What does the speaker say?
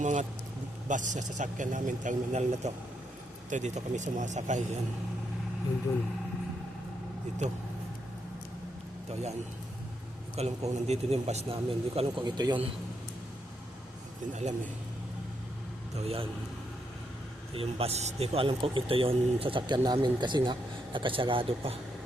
Mga bus na sasakyan namin, terminal na to. Ito, dito kami sumasakay. Yan. Yun dun. Dito. Ito, yan. Hindi ko alam kung nandito yung bus namin. Hindi ko alam kung ito yon. Hindi alam eh. Ito, yan. Ito yung bus. Hindi ko alam kung ito yon sasakyan namin kasi nga nakasarado pa.